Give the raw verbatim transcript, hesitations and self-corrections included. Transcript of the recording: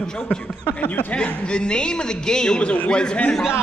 Choked you, and you tapped. The, the name of the game It was a weird was who got.